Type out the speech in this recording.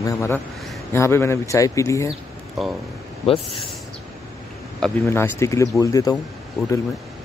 है हमारा। यहाँ पे मैंने अभी चाय पी ली है और बस अभी मैं नाश्ते के लिए बोल देता हूँ होटल में।